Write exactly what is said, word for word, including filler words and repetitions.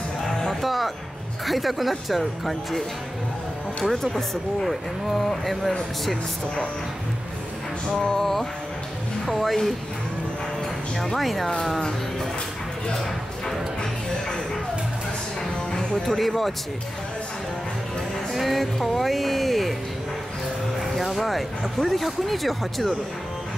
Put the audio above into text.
また買いたくなっちゃう感じ。あ、これとかすごい。エムエムシックスとか。あー、かわいい。やばいな。これトリーバーチ。えー、かわいい。やばい。あ、これでひゃくにじゅうはちドル。